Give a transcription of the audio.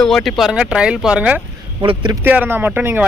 ஓட்டி பாருங்கள், ட்ரையல் பாருங்கள். உங்களுக்கு திருப்தியாக இருந்தால் மட்டும் நீங்கள்.